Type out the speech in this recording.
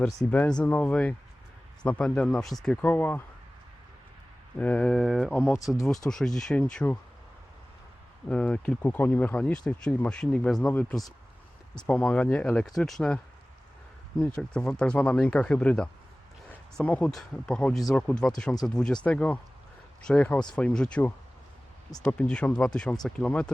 Wersji benzynowej z napędem na wszystkie koła o mocy 260 kilku koni mechanicznych, czyli ma silnik benzynowy plus wspomaganie elektryczne, tak zwana miękka hybryda. Samochód pochodzi z roku 2020, przejechał w swoim życiu 152 tysiące km.